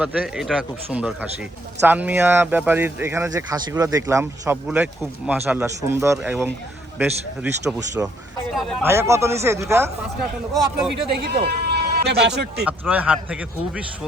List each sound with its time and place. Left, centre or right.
0.0 s speech: centre
11.2 s speech: right
12.6 s speech: centre